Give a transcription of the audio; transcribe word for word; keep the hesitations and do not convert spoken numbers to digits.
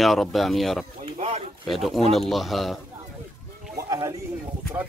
يا رب، آمين يا رب. فيدعون الله. وأهليهم وأسرتهم.